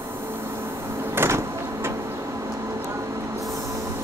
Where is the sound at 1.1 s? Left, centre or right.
Right.